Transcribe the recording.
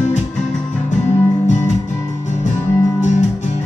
(no speech)